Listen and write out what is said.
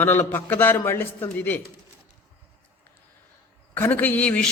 మనల్ని పక్కదారి మళ్ళిస్తుంది ఇదే. కనుక ఈ